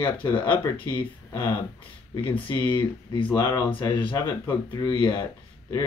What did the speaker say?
Up to the upper teeth, we can see these lateral incisors haven't poked through yet. They're